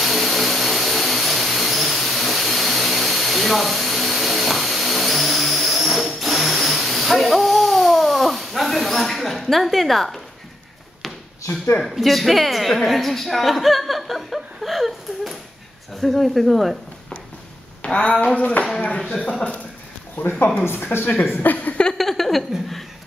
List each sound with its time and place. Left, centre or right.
0.0 s vehicle: centre
11.8 s a woman's voice: centre
17.8 s speech: left
20.9 s a woman's voice: left
21.9 s a sound: centre